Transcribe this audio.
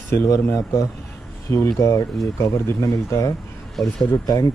Silver में आपका fuel का ये कवर दिखने मिलता है। और इसका जो टैंक